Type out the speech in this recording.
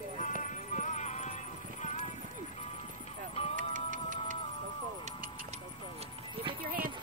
Go. Go forward. Go forward. Get with your hands.